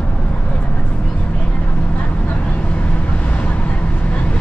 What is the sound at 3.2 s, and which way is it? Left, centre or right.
Vehicle, left.